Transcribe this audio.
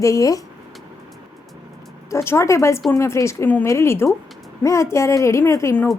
દઈએ. તો 6 table spoon મેં ફ્રેશ ક્રીમ ઉમેરી લીધું. મેં અત્યારે રેડીમેડ ક્રીમનો